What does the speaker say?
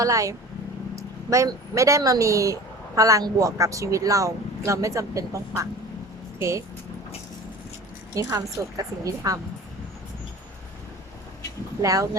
อะไร ไม่ได้มามีพลังบวกกับชีวิตเรา เราไม่จำเป็นต้องฟังโอเค มีความสุขกับสิ่งที่ทำแล้วเงิน